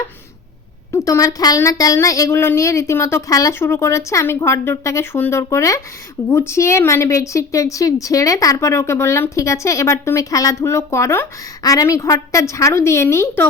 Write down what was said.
তোমার খেলনা টেলনা এগুলো নিয়ে রীতিমতো খেলা শুরু করেছে। আমি ঘর দোরটাকে সুন্দর করে গুছিয়ে মানে বেডশিট টেডশিট ঝেড়ে তারপরে ওকে বললাম ঠিক আছে এবার তুমি খেলাধুলো করো, আর আমি ঘরটা ঝাড়ু দিয়ে নিই। তো।